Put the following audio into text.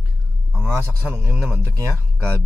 Anga saksan ong·emna man·dikenga.